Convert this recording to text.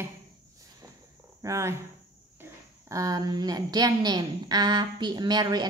Rồi. Denim A P Mary.